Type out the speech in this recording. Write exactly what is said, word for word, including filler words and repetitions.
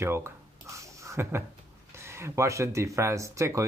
Joke。Russian defense，即係佢。